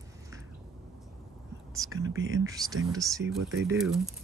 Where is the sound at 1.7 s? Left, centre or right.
Centre.